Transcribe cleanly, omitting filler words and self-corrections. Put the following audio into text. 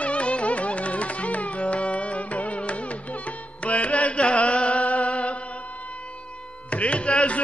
Varada.